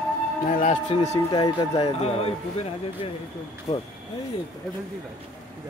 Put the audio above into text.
নাই, লাষ্ট ফিনিচিংটা এইটাত যায় দিব। ভূপেন হাজৰিকা সেইটো। ক'ত? এই এইফালেদি যায়।